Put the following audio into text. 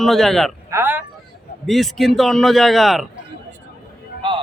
অন্য জায়গার বীজ কিন্তু অন্য জায়গার।